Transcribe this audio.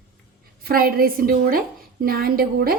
Fried റൈസിന്റെ കൂടെ, നാന്റെ കൂടെ.